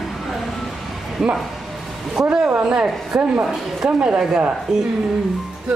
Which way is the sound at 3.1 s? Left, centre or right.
Right.